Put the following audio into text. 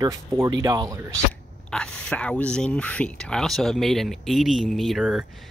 $40, 1,000 feet. I also have made an 80-meter